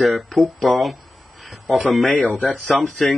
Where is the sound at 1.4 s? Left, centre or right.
Centre.